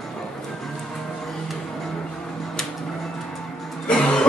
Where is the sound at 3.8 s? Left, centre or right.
Left.